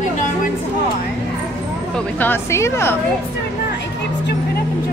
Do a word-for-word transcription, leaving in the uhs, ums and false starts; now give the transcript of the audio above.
They know when to hide. But we can't see them. He keeps doing that. He keeps jumping up and jumping.